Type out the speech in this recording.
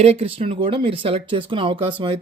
వేరే కృష్ణుని కూడా మీరు సెలెక్ట్ చేసుకునే అవకాశం అయితే.